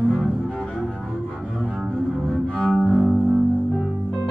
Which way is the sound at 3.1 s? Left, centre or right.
Centre.